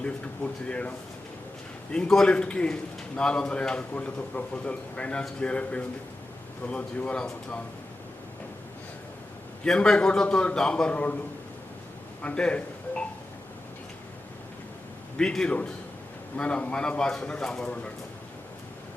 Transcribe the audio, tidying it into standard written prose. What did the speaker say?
Lift పూర్తి చేయడం, ఇంకో లిఫ్ట్కి 450 కోట్లతో proposal finance clear అయిపోయింది, త్వరలో జీవో రాబోతా ఉంది. 80 కోట్లతో డాంబర్ రోడ్లు, అంటే బీటీ రోడ్స్, మన భాషలో డాంబర్ రోడ్లు అంటాం.